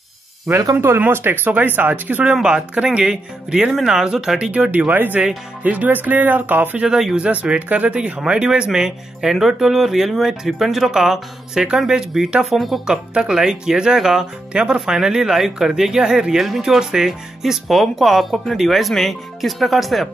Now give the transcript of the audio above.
Welcome to Almost Tech. So guys, आज की video में हम बात करेंगे Realme Narzo 30 जो डिवाइस है। इस डिवाइस के लिए यार काफी ज्यादा यूजर्स वेट कर रहे थे कि हमारे डिवाइस में Android 12 और Realme UI 3.0 का second batch beta form को कब तक लाइव किया जाएगा। तो यहाँ पर फाइनली लाइव कर दिया गया है Realme की ओर से। इस फॉर्म को आपको अपने डिवाइस में किस प्रकार से।